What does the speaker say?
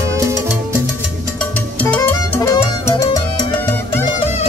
(no speech)